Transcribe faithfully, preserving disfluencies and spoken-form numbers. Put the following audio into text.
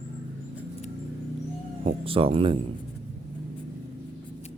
หกสองหนึ่ง